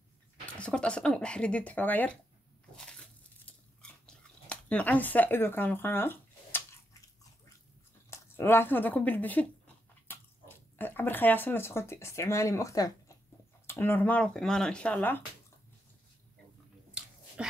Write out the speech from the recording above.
Sokorta asa dhan ku dhex ridid xoogaa yar, macaan saa-idoo kaa noqonaa, laakiin haddaa ku bilbishid cabir khiyaasan la sokorta isticmaali, ma ogtahay, normaal ku imaanaa insha Allah.